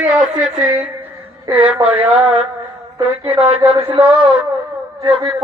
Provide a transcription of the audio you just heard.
আসিছি। এ মায়া, তুই কি না জানিস যে?